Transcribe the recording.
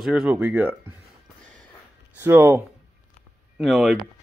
Here's what we got. So, you know, I